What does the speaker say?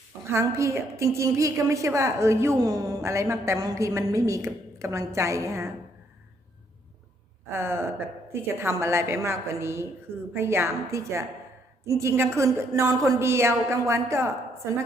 บางครั้งพี่จริง ๆ พี่ก็ไม่ใช่ว่าเออยุ่งอะไรมากแต่บางทีมันไม่มีกำลังใจไงฮะ แบบที่จะทำอะไรไปมากกว่านี้ คือพยายามที่จะ จริง ๆ กลางคืนนอนคนเดียวกลางวันก็ส่วนมาก